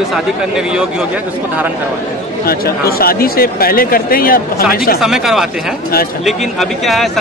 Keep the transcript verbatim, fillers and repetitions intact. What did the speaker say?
शादी करने के योग्य हो गया तो उसको धारण करवाते हैं। अच्छा, तो शादी से पहले करते हैं या शादी के समय करवाते हैं। अच्छा। लेकिन अभी क्या है।